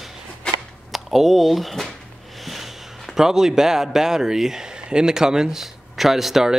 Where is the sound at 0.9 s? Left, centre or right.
Centre.